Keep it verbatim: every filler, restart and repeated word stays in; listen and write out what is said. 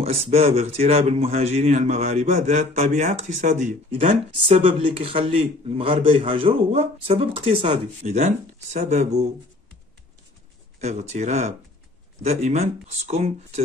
أسباب اغتراب المهاجرين المغاربة ذات طبيعة اقتصادية. إذن السبب اللي كيخلي المغاربة يهاجروا هو سبب اقتصادي. إذن سبب اغتراب، دائما خصكم.